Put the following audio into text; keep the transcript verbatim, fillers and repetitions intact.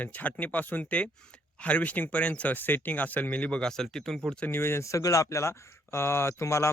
छाटणीपासून ते हार्वेस्टिंगपर्यंतचं सेटिंग असेल, मिलीबग असेल, तिथून पुढचं नियोजन सगळं आपल्याला तुम्हाला.